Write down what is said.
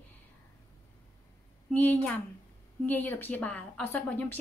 ងាយញ៉ាំងាយយកទៅព្យាបាលឱសថរបស់ខ្ញុំ។